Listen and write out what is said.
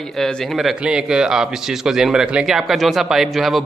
जहन में रख लें, एक आप इस चीज़ को जहन में रख लें कि आपका जो सा पाइप जो है वो।